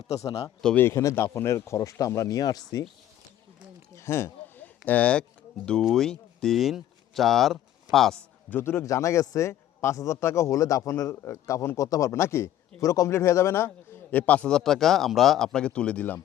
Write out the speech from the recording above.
পারতেছে না, তবে এখানে দাফনের খরচটা আমরা নিয়ে আসছি। হ্যাঁ, 1 2 3 4 5, যতটুকু জানা গেছে 5,000 টাকা হলে দাফনের কাফন করতে পারবে নাকি? পুরো কমপ্লিট হয়ে যাবে না? এই 5,000 টাকা আমরা আপনাকে তুলে দিলাম।